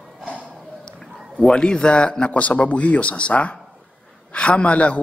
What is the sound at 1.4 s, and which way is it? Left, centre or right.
Speech, centre.